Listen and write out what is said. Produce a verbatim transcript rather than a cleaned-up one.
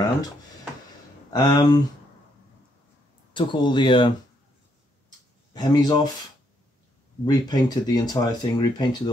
Around. Um, took all the uh, Hemis off, repainted the entire thing, repainted.